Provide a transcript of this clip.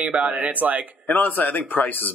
About it, and it's like... And honestly, I think price is